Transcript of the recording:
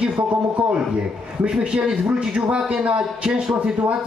Przeciwko komukolwiek. Myśmy chcieli zwrócić uwagę na ciężką sytuację.